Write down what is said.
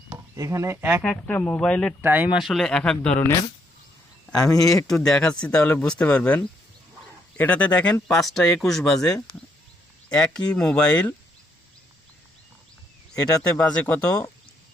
এখানে এক একটা মোবাইলের টাইম আসলে এক এক ধরনের। আমি একটু দেখাচ্ছি, তাহলে বুঝতে পারবেন। এটাতে দেখেন 5টা 21 বাজে, একই মোবাইল। এটাতে বাজে কত?